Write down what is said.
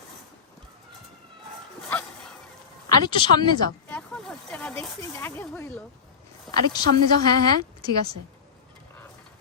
আর একটু সামনে যাও। এখন হচ্ছে না, দেখছি যে আগে হইলো। আর একটু সামনে যাও। হ্যাঁ হ্যাঁ, ঠিক আছে।